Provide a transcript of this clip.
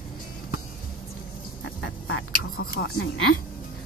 ปัดปัดปัดเคาะเคาะเคาะหน่อยนะ